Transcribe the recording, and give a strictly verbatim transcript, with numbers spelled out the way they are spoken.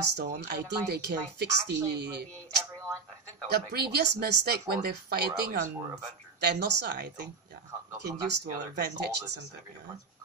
Stone, I think they can fix the the previous mistake when they're fighting on Thanos, I think. Yeah, can use to advantage or something. Yeah.